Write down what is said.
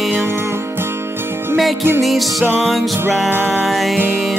Making these songs rhyme.